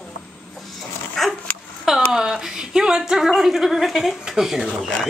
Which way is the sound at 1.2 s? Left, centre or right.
Centre.